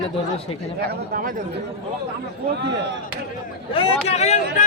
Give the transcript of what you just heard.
ধরবো সেখানে।